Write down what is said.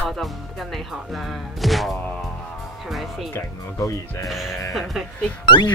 我就唔跟你學啦。哇！係咪先？勁喎，高儀姐，係咪先？好。